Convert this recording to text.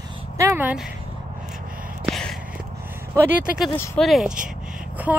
Never mind. What do you think of this footage?